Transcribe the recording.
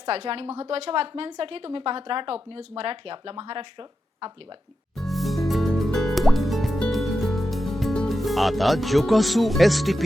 ताज्या आणि महत्त्वाच्या बातम्यांसाठी तुम्ही पाहत राहा टॉप न्यूज मराठी, आपला महाराष्ट्र आपली बातमी. आता जोकासू STP.